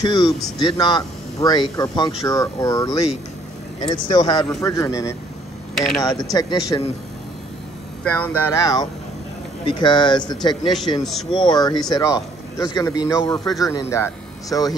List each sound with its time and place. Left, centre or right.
0.0 s speech: centre
5.8 s speech: centre
6.0 s speech: centre
8.0 s speech: centre